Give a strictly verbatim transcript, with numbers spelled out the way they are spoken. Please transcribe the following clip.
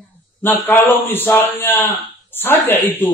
Nah, kalau misalnya saja itu.